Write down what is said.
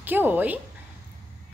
Che vuoi?